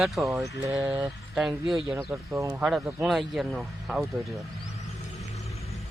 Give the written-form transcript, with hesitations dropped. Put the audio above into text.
બેઠો એટલે ટાઈમ ગયો ગયો, નકર તો હું 10:30 10:45નો આવતો રહ્યો.